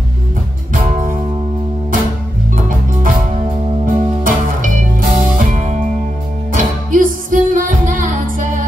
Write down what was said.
Used to spend my nights out.